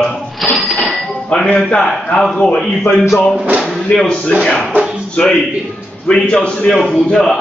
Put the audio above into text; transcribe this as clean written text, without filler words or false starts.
外面带，然后给我1分钟60秒，所以 V 就是6伏特。